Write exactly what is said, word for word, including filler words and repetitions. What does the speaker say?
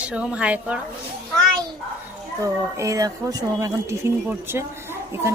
Soham, high করো। তো এই দেখো, সোহম এখন টিফিন করছে এখানে।